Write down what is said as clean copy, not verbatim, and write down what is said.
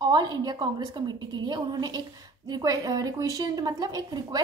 All India Congress committee के लिए उन्होंने एक रिक्वेशन मतलब एक रिक्वेस्ट।